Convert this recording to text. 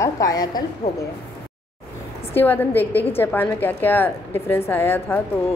कायाकल्प हो गया। इसके बाद हम देखते हैं कि जापान में क्या क्या डिफरेंस आया था। तो